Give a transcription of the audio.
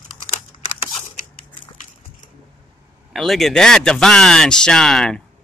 Now look at that divine shine.